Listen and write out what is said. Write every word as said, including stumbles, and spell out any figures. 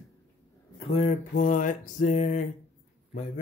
Clear pots there. My